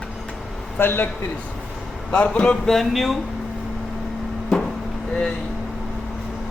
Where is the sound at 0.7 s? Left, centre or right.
Left.